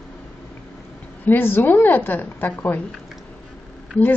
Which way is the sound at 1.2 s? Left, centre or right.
Left.